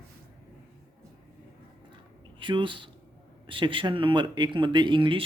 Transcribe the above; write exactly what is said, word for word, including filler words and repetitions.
Choose section number एकमध्ये English.